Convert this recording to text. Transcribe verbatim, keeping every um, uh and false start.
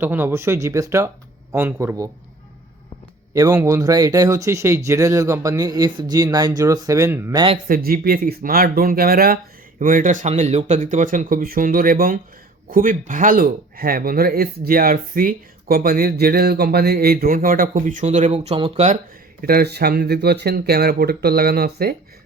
তখন অবশ্যই জিপিএসটা অন করব। এবং বন্ধুরা, এটাই হচ্ছে সেই জেডএল company S G nine zero seven max G P S smart drone camera. এবং এটার সামনে লুকটা দেখতে পাচ্ছেন, খুবই সুন্দর এবং খুবই ভালো। হ্যাঁ বন্ধুরা, S J R C কোম্পানির, জেডএল কোম্পানির এই ড্রোন ক্যামেরাটা খুবই সুন্দর এবং চমৎকার। এটার সামনে দেখতে পাচ্ছেন ক্যামেরা প্রোটেক্টর লাগানো আছে।